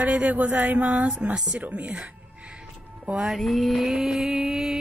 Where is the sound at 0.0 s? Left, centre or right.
Right.